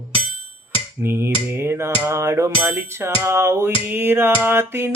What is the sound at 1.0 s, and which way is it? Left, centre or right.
Music, right.